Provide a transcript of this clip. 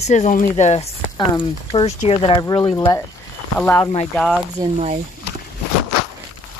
This is only the first year that I've really allowed my dogs in my